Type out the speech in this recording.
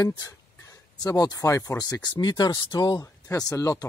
It's about 5 or 6 meters tall. It has a lot of